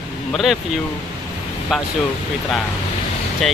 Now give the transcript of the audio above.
Mereview bakso Fitra.